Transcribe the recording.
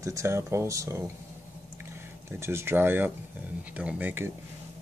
The tadpoles, so they just dry up and don't make it.